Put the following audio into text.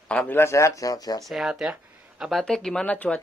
Alhamdulillah sehat, sehat, sehat. Sehat ya. Abah teh gimana cuaca?